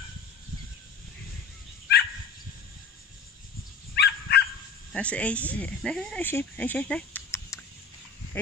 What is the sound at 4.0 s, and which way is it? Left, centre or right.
Dog, left.